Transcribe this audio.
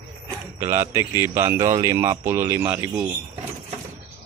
Gelatik dibanderol 55.000.